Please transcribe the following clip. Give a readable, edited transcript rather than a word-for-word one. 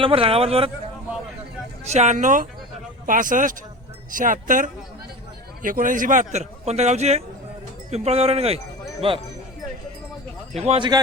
Number सांगा बरं जोरात. 9665767972. कोणत्या गावची आहे? पिंपळगाव गाई. बर, हे कोणाची काय?